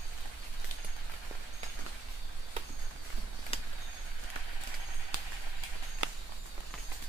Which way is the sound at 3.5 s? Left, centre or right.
Centre.